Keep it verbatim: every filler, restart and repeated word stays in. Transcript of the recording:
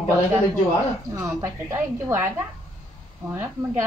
Padahal tu boleh jual lah. Ha, lepas tu tak boleh jual kak. Oh, lah kemudian.